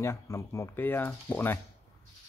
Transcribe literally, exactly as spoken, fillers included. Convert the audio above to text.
Nha, là một, một cái bộ này.